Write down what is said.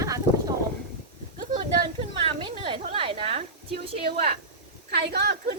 นะคะท่านผู้ชม ก็คือเดินขึ้นมาไม่เหนื่อยเท่าไหร่นะ ชิวๆอ่ะ ใครก็ขึ้น